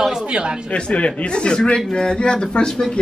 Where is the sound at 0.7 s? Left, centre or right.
Left.